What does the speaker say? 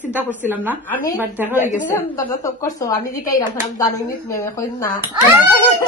চিন্তা করছিলাম না, বাট দেখা হয়ে গেছে। দরজা তো করছো, আমি জিকাইলাম, জানোনি তুমি? আমি কই না।